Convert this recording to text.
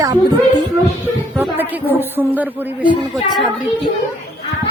আবৃত্তি প্রত্যেকে খুব সুন্দর পরিবেশন করছে আবৃত্তি।